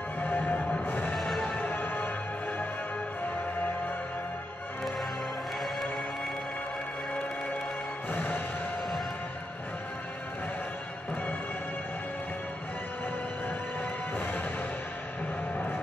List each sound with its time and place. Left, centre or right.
0.2 s music: left
1.1 s music: centre
1.5 s music: left
8.1 s music: left
14.1 s music: left